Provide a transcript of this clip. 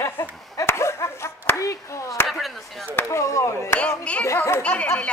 Yo la prendo si no. Todo doble, ¿no? Bien, bien, miren el